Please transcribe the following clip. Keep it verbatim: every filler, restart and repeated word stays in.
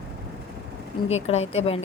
ఇంకెక్కడైతే బెండ.